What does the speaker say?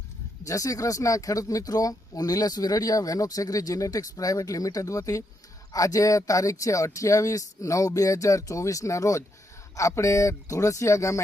જય શ્રી કૃષ્ણ ખેડૂત મિત્રો, હું Nilesh Viradiya, વેનોક્સ agri genetics private limited વતી. આજે તારીખ છે 28/9/2024ના રોજ આપણે ધુળસિયા ગામે.